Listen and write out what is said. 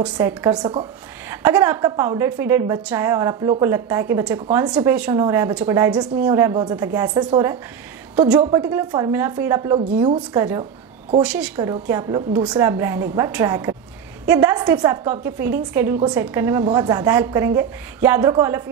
Set कर सको। अगर आपका पाउडर फीडेड बच्चा है और आप लोग को लगता है कि बच्चे को कॉन्स्टिपेशन हो रहा है, बच्चे को डाइजेस्ट नहीं हो रहा है, बहुत ज़्यादा गैसेस हो रहा है, तो जो particular formula feed आप लोग यूज़ कर रहे हो, कोशिश करो कि आप लोग दूसरा ब्रांड एक बार ट्राई करो। ये 10 टिप्स आपको आपके फीडिंग स्केड्यूल को सेट करने में बहुत ज़्यादा हेल्प करेंगे। याद रखो, ऑल ऑफ।